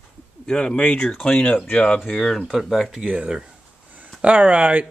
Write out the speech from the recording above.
Got a major cleanup job here and put it back together. All right.